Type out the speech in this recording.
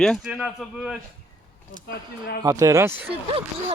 Czy na co byłeś ostatnim razem? A teraz?